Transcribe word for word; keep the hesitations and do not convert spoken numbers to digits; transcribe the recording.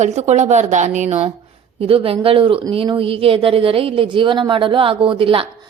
ಕಲಿತುಕೊಳ್ಳಬಾರ್ದಾ ನೀನು? ಇದು ಬೆಂಗಳೂರು. ನೀನು ಹೀಗೆ ಹೆದರಿದರೆ ಇಲ್ಲಿ ಜೀವನ ಮಾಡಲು ಆಗುವುದಿಲ್ಲ.